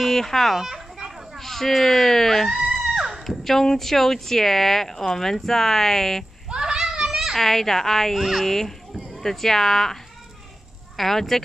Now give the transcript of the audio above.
1号是中秋节，我们在爱的阿姨的家，然后这。